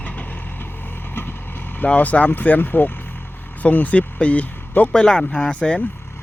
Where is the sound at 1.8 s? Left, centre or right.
Left.